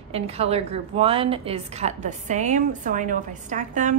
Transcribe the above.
In color group 1 is cut the same, so I know if I stack them,